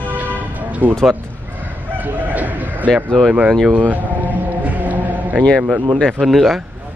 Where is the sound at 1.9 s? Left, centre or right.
Right.